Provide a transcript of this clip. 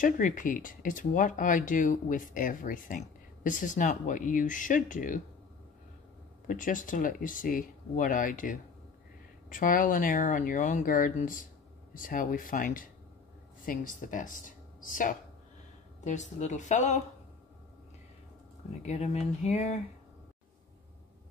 Should repeat, it's what I do with everything. This is not what you should do, but just to let you see what I do. Trial and error on your own gardens is how we find things the best. So, there's the little fellow. I'm going to get him in here.